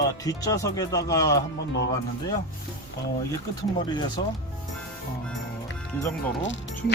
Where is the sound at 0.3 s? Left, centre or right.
Centre.